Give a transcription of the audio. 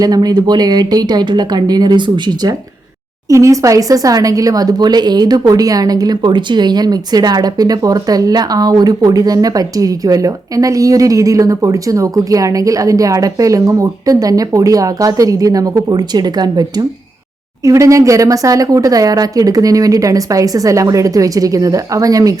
നമ്മൾ ഇതുപോലെ air tight ആയിട്ടുള്ള കണ്ടെയ്നറിൽ സൂക്ഷിച്ചാൽ. ഇനി സ്പൈസസ് ആണെങ്കിലും അതുപോലെ ഏത് പൊടിയാണെങ്കിലും പൊടിച്ചു കഴിഞ്ഞാൽ മിക്സിയുടെ അടപ്പിന്റെ പുറത്തെല്ലാം ആ ഒരു പൊടി തന്നെ പറ്റിയിരിക്കുമല്ലോ. എന്നാൽ ഈ ഒരു രീതിയിലൊന്ന് പൊടിച്ചു നോക്കുകയാണെങ്കിൽ അതിന്റെ അടപ്പയിലെങ്ങും ഒട്ടും തന്നെ പൊടിയാകാത്ത രീതിയിൽ നമുക്ക് പൊടിച്ചെടുക്കാൻ പറ്റും. ഇവിടെ ഞാൻ ഗരം മസാല കൂട്ട് തയ്യാറാക്കി എടുക്കുന്നതിന് വേണ്ടിയിട്ടാണ് സ്പൈസസ് എല്ലാം കൂടെ എടുത്തു വെച്ചിരിക്കുന്നത്. അവ ഞാൻ.